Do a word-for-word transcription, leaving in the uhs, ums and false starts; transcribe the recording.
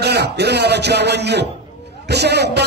Era n'abakyawa nnyo. Tosobola okuba.